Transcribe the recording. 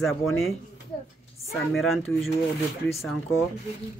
Abonnés, ça me rend toujours de plus encore.